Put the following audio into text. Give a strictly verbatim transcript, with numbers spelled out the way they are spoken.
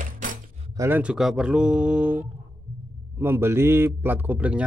Kalian juga perlu membeli plat koplingnya.